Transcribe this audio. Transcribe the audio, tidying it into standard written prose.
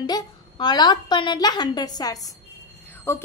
வந்து அலாட் பண்ணதில் 100 shares. Okay.